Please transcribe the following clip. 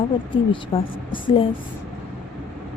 वरती विश्वास असल्यास.